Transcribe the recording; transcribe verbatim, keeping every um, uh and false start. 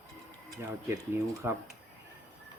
ยาวเจ็ดนิ้วครับ